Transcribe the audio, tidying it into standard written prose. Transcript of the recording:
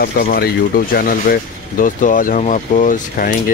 आपका हमारे YouTube channel पे। दोस्तों आज हम आपको सिखाएंगे।